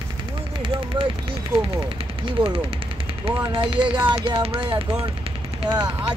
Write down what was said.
নদী সম্পর্কে কী কমো, কী বলুন, কোন আগে আমরা এখন।